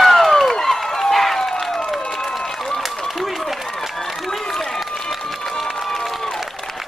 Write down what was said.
Who is that? Who is that?